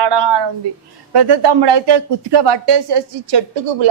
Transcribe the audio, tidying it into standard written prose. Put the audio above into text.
అని ఉంది. పెద్ద తమ్ముడు అయితే కుత్తిక పట్టేసేసి చెట్టుకు.